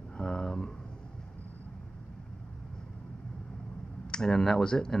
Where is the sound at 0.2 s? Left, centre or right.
Centre.